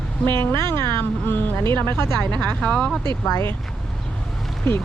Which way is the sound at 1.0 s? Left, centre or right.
Left.